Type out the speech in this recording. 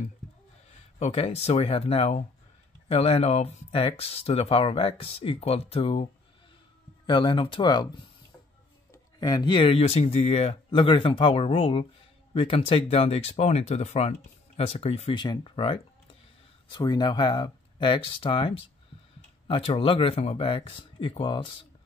Okay, so we have now ln of x to the power of x equal to ln of 12. And here, using the logarithm power rule, we can take down the exponent to the front as a coefficient, right? So we now have x times natural logarithm of x equals